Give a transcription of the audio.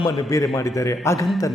ನಮ್ಮನ್ನು ಬೇರೆ ಮಾಡಿದ್ದಾರೆ. ಹಾಗಂತ.